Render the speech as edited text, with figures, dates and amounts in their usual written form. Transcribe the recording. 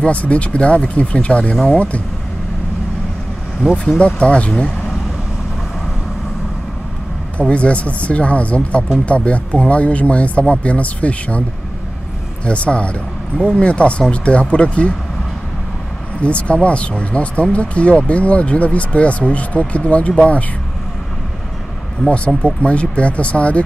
Um acidente grave aqui em frente à arena ontem, no fim da tarde, né? Talvez essa seja a razão do tapume estar aberto por lá e hoje de manhã estavam apenas fechando essa área. Movimentação de terra por aqui e escavações. Nós estamos aqui, ó, bem do ladinho da Via Expressa. Hoje estou aqui do lado de baixo. Vou mostrar um pouco mais de perto essa área.